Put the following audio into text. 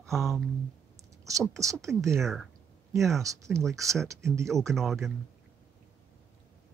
Something there. Yeah, something like set in the Okanagan.